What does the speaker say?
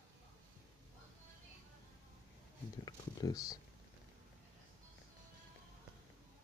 Геркулес.